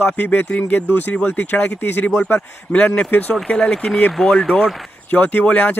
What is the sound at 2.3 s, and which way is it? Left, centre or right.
Speech, left.